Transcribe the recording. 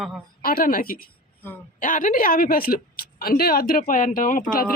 ఆటానాకి. అంటే 50 పైసలు, అంటే అర్ధ రూపాయి అంటాం అప్పుడు.